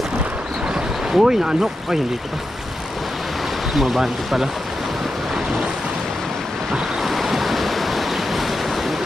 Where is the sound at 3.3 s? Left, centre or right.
Centre.